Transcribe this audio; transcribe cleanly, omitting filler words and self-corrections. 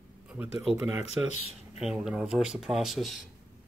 With the open access, and we're going to reverse the process.